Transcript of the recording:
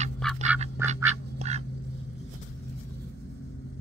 (no speech)